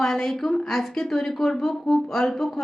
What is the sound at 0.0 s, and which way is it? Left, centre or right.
A woman's voice, centre.